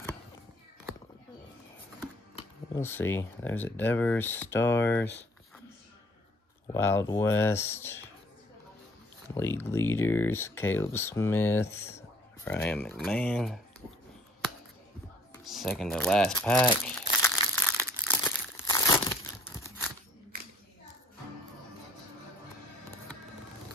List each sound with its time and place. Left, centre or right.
2.3 s speech: centre
6.7 s speech: centre
9.3 s speech: centre
15.3 s crumpling: centre